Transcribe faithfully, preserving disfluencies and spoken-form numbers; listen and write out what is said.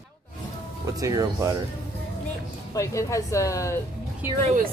What's a hero platter? Like it has a hero is.